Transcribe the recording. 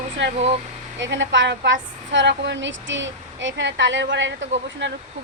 গোপুসোনার ভোগ, এখানে 5-6 রকমের মিষ্টি, এখানে তালের বড়া, এটা তো গোপুসোনার খুব।